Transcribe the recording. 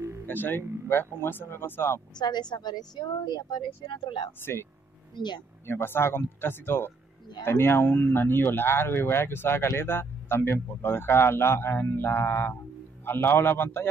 ¿Cachai? Weas como esas me pasaban, po. O sea, desapareció y apareció en otro lado. Sí. Ya. Y me pasaba con casi todo. Ya. Tenía un anillo largo y weá que usaba caleta, también pues lo dejaba al lado de la pantalla.